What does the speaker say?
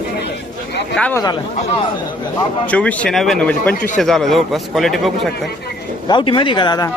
काय भाव झाला? 2499, म्हणजे 2500 झालं जवळपास. क्वालिटी बघू शकता. गावठीमध्ये का दादा?